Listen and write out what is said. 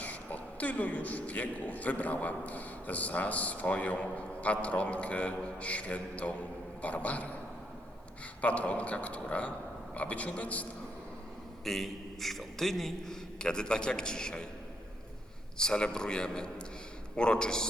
Od tylu już wieków wybrała za swoją patronkę świętą Barbarę. Patronka, która ma być obecna. I w świątyni, kiedy tak jak dzisiaj celebrujemy uroczystość.